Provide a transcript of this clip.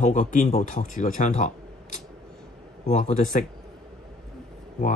好個肩部托住個槍托。哇！嗰隻色，哇！